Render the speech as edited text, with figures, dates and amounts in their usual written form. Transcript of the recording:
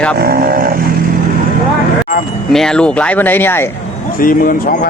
ครับ แม่ลูกหลายปานใดนี่ไอ้ 42,000